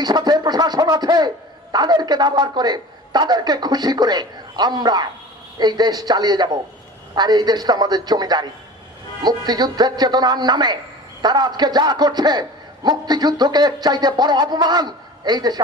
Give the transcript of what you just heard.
আছে, প্রশাসন আছে, তাদেরকে ব্যবহার করে, তাদেরকে খুশি করে আমরা এই দেশ চালিয়ে যাব। আর এই দেশটা আমাদের জমিদারি। মুক্তিযুদ্ধের চেতনার নামে তারা আজকে যা করছে, মুক্তিযুদ্ধকে এর চাইতে বড় অপমান এই দেশে।